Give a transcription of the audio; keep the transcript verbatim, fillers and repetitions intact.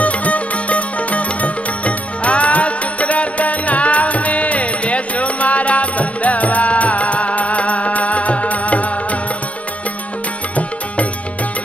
આ સુકરત નામે બેસો મારા બંધવા.